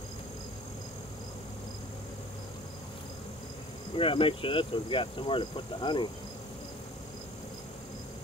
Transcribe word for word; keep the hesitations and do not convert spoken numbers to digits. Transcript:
We're gonna make sure this one's got somewhere to put the honey.